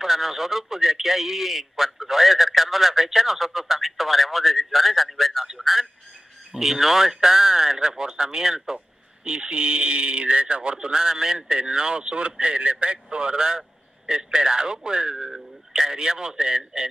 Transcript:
Para nosotros, pues de aquí a ahí, en cuanto se vaya acercando la fecha, nosotros también tomaremos decisiones a nivel nacional. Si no está el reforzamiento y si desafortunadamente no surte el efecto, ¿verdad?, esperado, pues caeríamos en